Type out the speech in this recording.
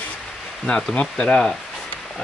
なと思ったら、